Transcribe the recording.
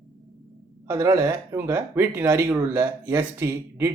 அதனால் இவங்க வீட்டின் அருகில் உள்ள ST,